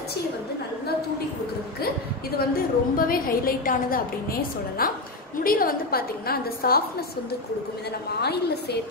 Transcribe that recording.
வளர்ச்சியை வந்து நல்லா தூண்டி கொடுக்குறதுக்கு இது வந்து ரொம்பவே ஹைலைட்டானது அப்படின்னே சொல்லலாம். முடியில வந்து பார்த்திங்கன்னா அந்த சாஃப்ட்னஸ் வந்து கொடுக்கும். இதை நம்ம ஆயிலில் சேர்த்து.